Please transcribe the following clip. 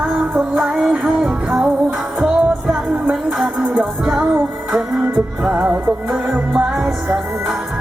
กดไลค์ให้เขาโพสต์กันเหมือนกันหยอกเย้าเห็นทุกคราวต้องมือไม้สั่น